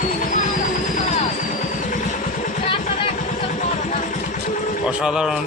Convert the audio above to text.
অসাধারণ।